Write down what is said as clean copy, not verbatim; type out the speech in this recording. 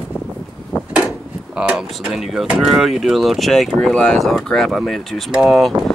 So then you go through, you do a little check, you realize, oh crap, I made it too small.